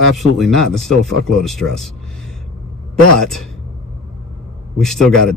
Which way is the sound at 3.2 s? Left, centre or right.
Centre.